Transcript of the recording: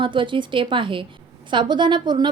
महत्त्वाची स्टेप आहे. साबुदाणा पूर्ण.